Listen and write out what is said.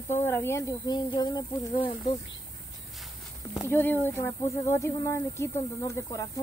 Todo era bien, digo, fin, yo me puse dos en dos. Y yo digo que me puse dos, digo, no me quito un dolor de corazón.